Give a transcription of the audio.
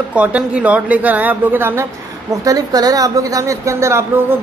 Cotton की lot लेकर आए आप लोगों के सामने, मुख्तलिफ कलर है आप लोगों के सामने। इसके अंदर आप लोगों को।